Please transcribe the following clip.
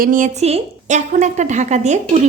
নিয়েছি। এখন একটা ঢাকা দিয়ে 20